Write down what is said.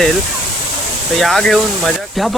तर या घेऊन मजा.